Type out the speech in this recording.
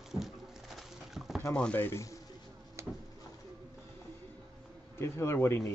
Come on, baby. Give Hiller what he needs.